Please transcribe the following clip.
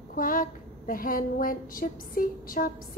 Quack. The hen went chipsy, chopsy.